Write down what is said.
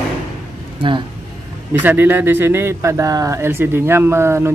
Nah, bisa dilihat di sini pada LCD-nya.